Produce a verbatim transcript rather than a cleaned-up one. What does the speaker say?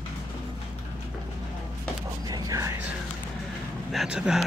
Okay, guys, that's about